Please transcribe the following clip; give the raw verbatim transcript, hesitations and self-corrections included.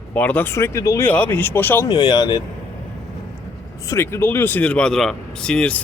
Bardak sürekli doluyor abi. Hiç boşalmıyor yani. Sürekli doluyor sinir bardağı. Sinir.